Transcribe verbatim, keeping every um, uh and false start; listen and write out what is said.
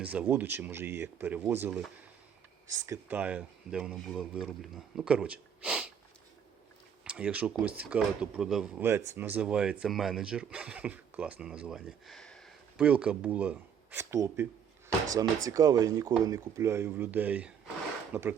Заводу, чи може її як перевозили з Китаю, де вона була вироблена. Ну, коротше. Якщо когось цікаво, то продавець називається менеджер. Класне названня. Пилка була в топі. Саме цікаве, я ніколи не купляю в людей, наприклад,